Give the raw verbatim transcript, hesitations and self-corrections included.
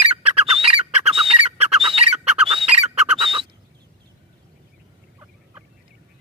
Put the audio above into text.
(no speech)